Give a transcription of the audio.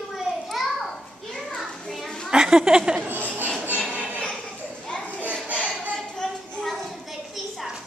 Help! You're not Grandma. Yes, and Grandpa returned to the house of the police officer.